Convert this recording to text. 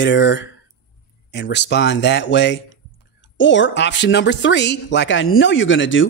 And respond that way. Or option number three, like I know you're going to do,